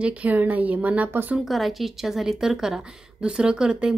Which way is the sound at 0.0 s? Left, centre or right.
Right.